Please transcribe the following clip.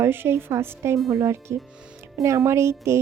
বয়সে এই first time হলো আর কি। মানে আমার এই